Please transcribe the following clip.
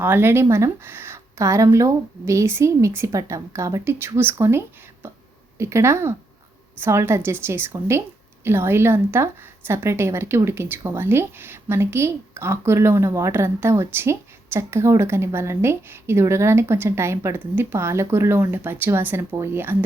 Already మనం కారంలో వేసి మిక్సీ పట్టాం కాబట్టి చూసుకొని ఇక్కడ సాల్ట్ అడ్జస్ట్ చేసుకోండి. ఇలా ఆయిల్ అంతా సపరేట్ అయ్యే వరకు ఉడికించుకోవాలి. మనకి ఆకుకూరలో ఉన్న వాటర్ అంతా వచ్చి చక్కగా ఉడకనివ్వాలండి. ఇది ఉడకడానికి కొంచెం టైం పడుతుంది. పాలకూరలో ఉండే పచ్చివాసన పోయి అందులో.